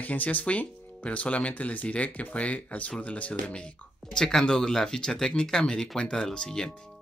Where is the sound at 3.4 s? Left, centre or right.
Centre.